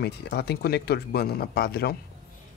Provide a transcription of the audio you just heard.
Ela tem conector de banana padrão.